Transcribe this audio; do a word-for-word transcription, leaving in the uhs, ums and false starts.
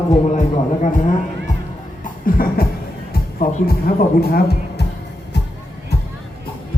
พวงมาลัยก่อนแล้วกันนะฮะ ขอบคุณครับ ขอบคุณครับ